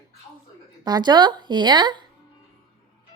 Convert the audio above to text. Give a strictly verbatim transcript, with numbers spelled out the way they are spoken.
맞아? 얘야?